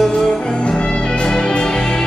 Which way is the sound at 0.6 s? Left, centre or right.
Left.